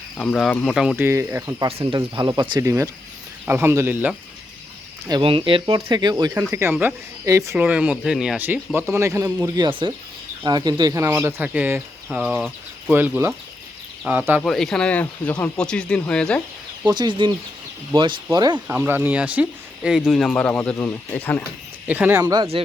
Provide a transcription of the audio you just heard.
আমরা মোটামুটি এখন পার্সেন্টেজ ভালো পাচ্ছি ডিমের, আলহামদুলিল্লাহ। এবং এরপর থেকে ওইখান থেকে আমরা এই ফ্লোরের মধ্যে নিয়ে আসি। বর্তমানে এখানে মুরগি আছে, কিন্তু এখানে আমাদের থাকে কোয়েলগুলা। তারপর এখানে যখন 25 দিন হয়ে যায়, 25 দিন বয়স পরে আমরা নিয়ে আসি এই 2 নাম্বার আমাদের রুমে। এখানে আমরা যে